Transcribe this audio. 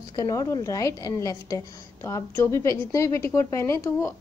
उसका नॉट वो right and left है। तो आप जो भी जितने भी पेटीकोट पहने तो वो।